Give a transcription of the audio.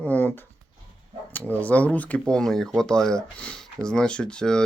От. Загрузки повної хватає. Значить,